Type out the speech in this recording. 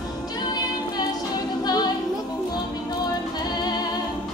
Do you measure the life of a woman or a man?